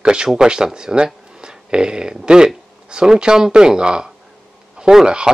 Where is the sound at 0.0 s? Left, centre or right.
Centre.